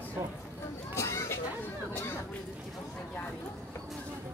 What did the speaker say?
Pure tutti i portachiavi.